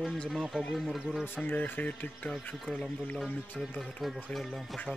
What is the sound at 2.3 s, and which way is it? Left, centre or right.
Speech, centre.